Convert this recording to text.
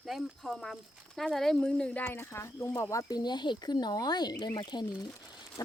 ได้พอมาน่าจะได้มื้อหนึ่งได้นะคะ ลุงบอกว่าปีนี้เห็ดขึ้นน้อยได้มาแค่นี้